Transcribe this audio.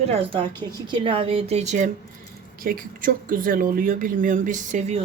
Biraz daha kekik ilave edeceğim. Kekik çok güzel oluyor. Bilmiyorum, biz seviyoruz.